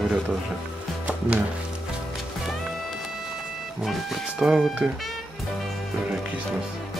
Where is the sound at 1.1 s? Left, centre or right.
Centre.